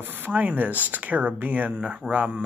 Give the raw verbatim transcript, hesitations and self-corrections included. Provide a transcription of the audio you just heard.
Finest Caribbean rum.